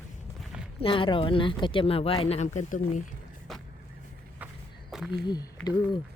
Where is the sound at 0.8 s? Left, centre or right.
Left.